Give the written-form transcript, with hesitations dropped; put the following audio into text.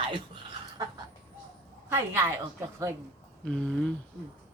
ให้ง่ายออกจากเพิ่น อืม อืม